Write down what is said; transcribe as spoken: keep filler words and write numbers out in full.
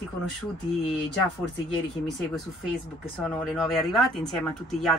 Conosciuti già forse ieri chi mi segue su Facebook, sono le nuove arrivate insieme a tutti gli altri.